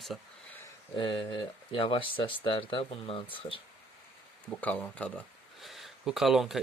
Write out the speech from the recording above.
Yavaş səslər də bundan çıxır. Bu kolonkadan. Bu kolonka.